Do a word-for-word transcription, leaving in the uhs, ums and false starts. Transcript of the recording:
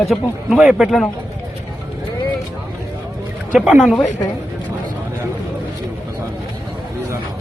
చెప్పు, నువ్వే చెప్పు, ఎట్లను చెప్పన్నా, నువ్వే చెప్పే.